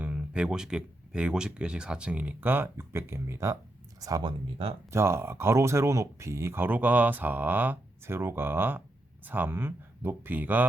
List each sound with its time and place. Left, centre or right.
0.0 s speech: centre; by 3.6 s right
4.2 s speech: right
4.9 s speech: right